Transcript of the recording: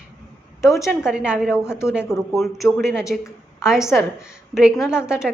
ટોચન કરીને આવી રહ્યું હતું અને ગુરુકુળ ચોકડી નજીક આયસર બ્રેક ન લાગતા.